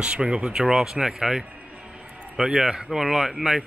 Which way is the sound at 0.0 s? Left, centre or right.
Centre.